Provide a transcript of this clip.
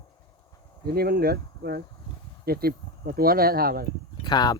ทีนี้มันเหลือประมาณ70กว่าตัวแล้วถ้ามัน ครับ